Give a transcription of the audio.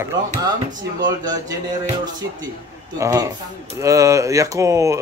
Long arm symbol the generosity to give. Jako.